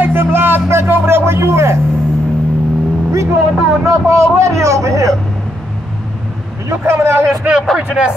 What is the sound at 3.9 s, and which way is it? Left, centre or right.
A man's voice, right.